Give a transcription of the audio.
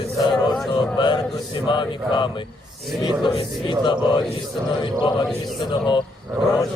Отця, родженого перед усіма віками, світло від світла, Бога істинного від Бога істинного, родженого.